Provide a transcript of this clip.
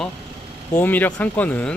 보험 이력 한 건은.